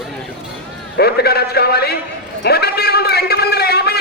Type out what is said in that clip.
పూర్తిగా నచ్చు కావాలి. మొదటి రౌండ్ 250.